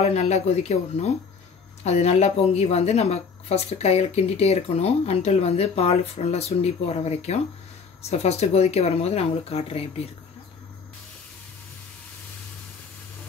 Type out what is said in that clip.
நல்லா கொதிக்க விடணும். அது நல்லா பொங்கி வந்து நம்ம ஃபஸ்ட்டு கையில் கிண்டிகிட்டே இருக்கணும் அன்டில் வந்து பால் நல்லா சுண்டி போகிற வரைக்கும். ஸோ ஃபஸ்ட்டு கொதிக்க வரும்போது நான் உங்களுக்கு காட்டுறேன் எப்படி இருக்கும்.